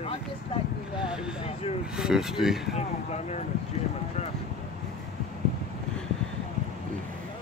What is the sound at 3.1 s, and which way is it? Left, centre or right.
Speech, left.